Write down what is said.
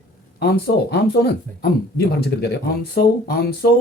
I'm so, I'm so는 I'm 미음 발음 제대로 돼야 돼요. I'm so, I'm so.